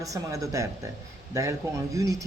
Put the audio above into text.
Sa mga Duterte. Dahil kung ang unity